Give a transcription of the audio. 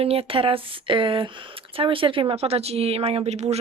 Ogólnie teraz cały sierpień ma padać i mają być burze.